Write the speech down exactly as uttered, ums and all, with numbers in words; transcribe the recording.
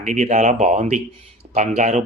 అన్ని విధాలా బాగుంది. బంగారు.